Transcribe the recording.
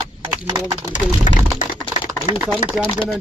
నరసింహరాజు గుడికెళ్ళి 5 సార్లు ఛాంపియన్.